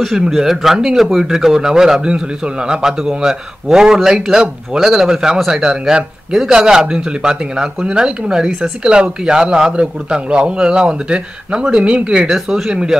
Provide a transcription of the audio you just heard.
Social மீடியாவில் ட்ரெண்டிங்கில் போயிட்டு இருக்க ஒரு நபர் அப்படின்னு சொல்லி சொல்லலாம்னா பார்த்துக்கோங்க. ஓவர் லைட்டில் உலக லெவல் ஃபேமஸ் ஆயிட்டாருங்க. எதுக்காக அப்படின்னு சொல்லி பார்த்தீங்கன்னா, கொஞ்ச நாளைக்கு முன்னாடி சசிகலாவுக்கு யாரெல்லாம் ஆதரவு கொடுத்தாங்களோ அவங்களெல்லாம் வந்துட்டு நம்மளுடைய meme creator social media.